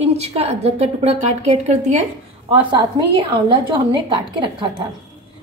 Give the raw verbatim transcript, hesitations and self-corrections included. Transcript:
Inch का अदरक का टुकड़ा काट के ऐड कर दिया है और साथ में ये आंवला जो हमने काट के रखा था।